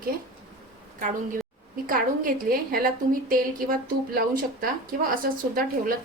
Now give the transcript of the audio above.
Okay, काढून घेऊ. मी काढून घेतली आहे. ह्याला तुम्ही तेल किंवा तूप लावू शकता किंवा असंच सुद्धा ठेवलं.